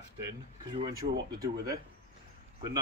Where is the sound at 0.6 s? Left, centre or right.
Centre.